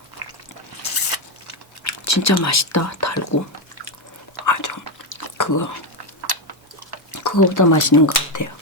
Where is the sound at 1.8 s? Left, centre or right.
Left.